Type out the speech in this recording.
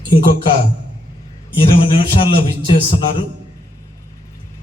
ఇంకొక 20 నిమిషాల్లో విచ్చేస్తున్నారు.